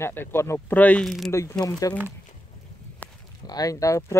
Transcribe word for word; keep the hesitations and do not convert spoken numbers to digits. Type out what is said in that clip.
អ្នកដែលគាត់នៅព្រៃដូចខ្ញុំអញ្ចឹងឯងដើរព្រៃ។